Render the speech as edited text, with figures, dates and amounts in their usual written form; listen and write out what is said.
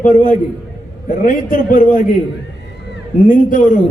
ಪರವಾಗಿ, ರೈತರ ಪರವಾಗಿ ನಿಂತವರು.